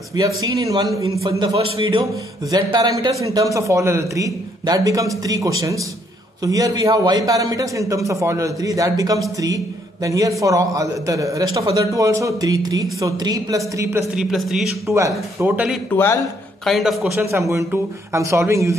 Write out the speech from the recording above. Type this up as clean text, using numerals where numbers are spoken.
We have seen in the first video Z parameters in terms of all other three, that becomes 3 questions. So here we have Y parameters in terms of all other three, that becomes 3. Then here for the rest of other two also 3, 3. So 3 plus 3 plus 3 plus 3 is 12. Totally 12 kind of questions I'm solving using.